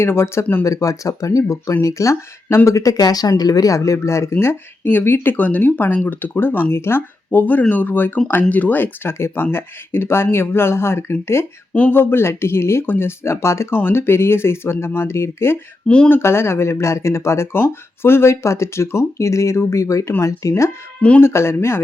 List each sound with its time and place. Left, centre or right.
0.0 s speech: left
0.6 s speech: left
2.6 s speech: left
11.7 s speech: left
11.9 s speech: left
13.7 s speech: left
21.2 s speech: left